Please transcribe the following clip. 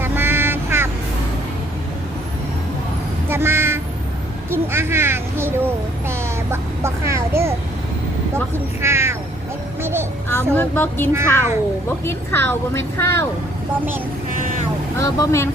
จะมากินอาหารให้ดู แต่บ่คาวเด้อ บ่กินข้าว ไม่ได้ เอา บ่กินข้าว บ่กินข้าว บ่แม่นข้าว บ่แม่นข้าว เออ บ่แม่น